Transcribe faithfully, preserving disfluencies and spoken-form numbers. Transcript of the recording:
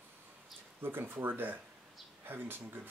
Looking forward to having some good